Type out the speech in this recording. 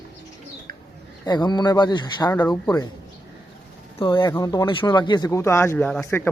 এখন মনে হয় বাজে 9:30টার উপরে। তো এখন তো অনেক সময় বাকি আছে, কবুতর আসবে। আর আজকে একটা।